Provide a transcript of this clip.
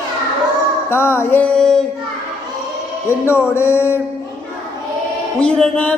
தாயே என்னோடு உயிரென.